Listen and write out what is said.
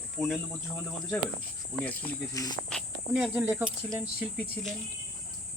পূর্ণেন্দু পত্রী সম্বন্ধে বলতে চাইবেন? উনি অ্যাকচুয়ালি কে ছিলেন? উনি একজন লেখক ছিলেন, শিল্পী ছিলেন।